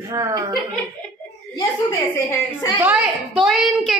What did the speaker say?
हाँ। ये सुधे से हैं। दो इनके।